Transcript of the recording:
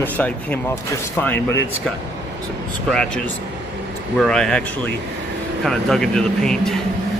Side came off just fine, but it's got some scratches where I actually kind of dug into the paint.